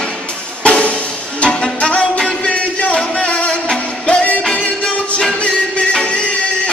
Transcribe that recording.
And I will be your man. Baby, don't you leave me.